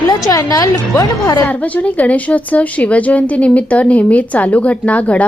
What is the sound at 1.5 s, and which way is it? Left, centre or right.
A woman's voice, left.